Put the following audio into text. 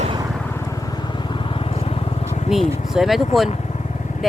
นี่สวยไหมทุกคน